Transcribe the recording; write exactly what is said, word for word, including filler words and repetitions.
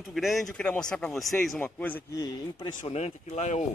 Muito grande, eu queria mostrar para vocês uma coisa que é impressionante, que lá é o